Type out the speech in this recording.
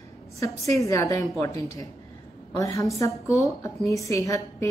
सबसे ज़्यादा इम्पॉर्टेंट है और हम सबको अपनी सेहत पे।